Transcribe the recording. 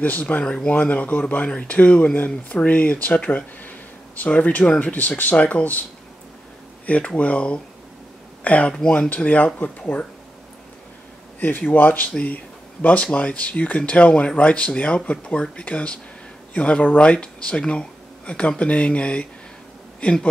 This is binary 1, then I'll go to binary 2, and then 3, etc. So every 256 cycles, it will add 1 to the output port. If you watch the bus lights, you can tell when it writes to the output port because you'll have a write signal accompanying a input.